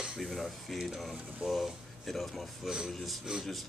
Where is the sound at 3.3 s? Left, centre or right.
Centre.